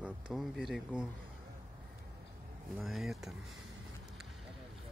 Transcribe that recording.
На том берегу, на этом.